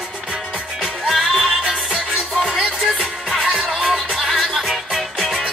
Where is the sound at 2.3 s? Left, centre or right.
Centre.